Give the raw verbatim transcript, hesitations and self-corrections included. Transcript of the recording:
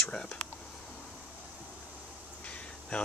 Wrap. Now